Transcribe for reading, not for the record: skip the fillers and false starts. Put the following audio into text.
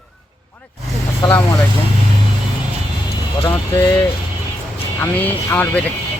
আসসালামু আলাইকুম। কথা হচ্ছে আমি আমার বেটা।